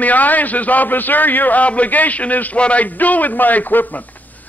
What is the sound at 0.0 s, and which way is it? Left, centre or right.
A man's voice, left.